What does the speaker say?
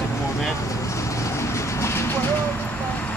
Mohamed.